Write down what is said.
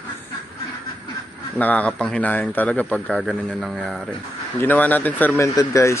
Nakakapanghinayang talaga pagka ganun yung nangyari. Ginawa natin fermented guys.